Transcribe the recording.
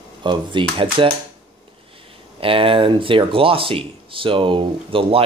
of the headset. And they are glossy, so the